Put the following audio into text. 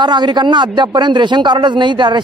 नागरिकांना अद्यापपर्यंत रेशन कार्डच नाही. त्या.